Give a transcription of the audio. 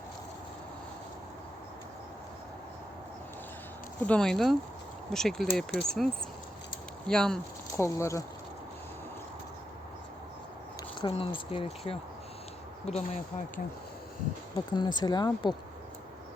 Budamayı da bu şekilde yapıyorsunuz. Yan kolları kırmanız gerekiyor budama yaparken. Bakın mesela bu.